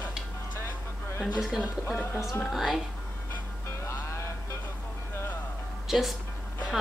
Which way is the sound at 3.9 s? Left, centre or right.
Left.